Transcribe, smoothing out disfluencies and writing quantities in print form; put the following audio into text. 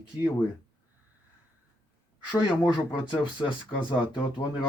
Ківи. Що я можу про це все сказати? От вони.